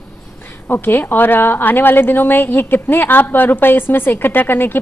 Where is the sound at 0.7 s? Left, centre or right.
Left.